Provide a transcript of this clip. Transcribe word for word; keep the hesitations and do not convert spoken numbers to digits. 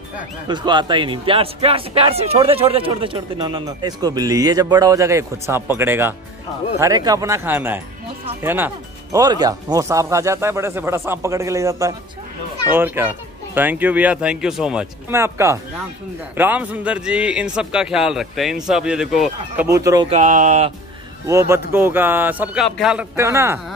उसको आता ही नहीं। प्यार से प्यार से प्यार से, छोड़ दे छोड़ दे छोड़ दे छोड़ दे, no no no. इसको बिल्ली, ये जब बड़ा हो जाएगा ये खुद सांप पकड़ेगा। हर एक का अपना खाना है, है ना? और क्या, वो सांप खा जाता है, बड़े से बड़ा सांप पकड़ के ले जाता है। और क्या। Thank you भैया, thank you so much. मैं आपका राम सुंदर। राम सुंदर जी इन सब का ख्याल रखते हैं, इन सब, ये देखो कबूतरों का, वो बतखों का, सबका आप ख्याल रखते हो ना?